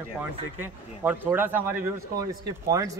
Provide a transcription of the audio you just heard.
Points देखें और थोड़ा सा हमारे व्यूअर्स को इसके पॉइंट्स।